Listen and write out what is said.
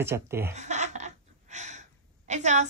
れちゃって。ありがとうございます。